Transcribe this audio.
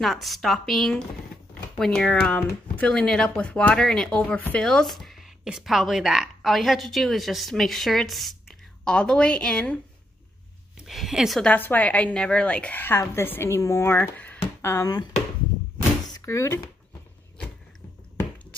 Not stopping when you're filling it up with water and it overfills, it's probably that. All you have to do is just make sure it's all the way in. And so that's why I never like have this anymore screwed.